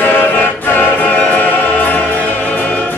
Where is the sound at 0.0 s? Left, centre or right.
Left.